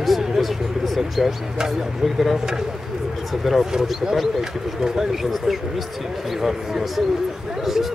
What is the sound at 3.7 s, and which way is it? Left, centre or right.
Speech, centre.